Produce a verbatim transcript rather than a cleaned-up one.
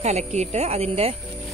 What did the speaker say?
കലക്കിയിട്ട് അതിന്റെ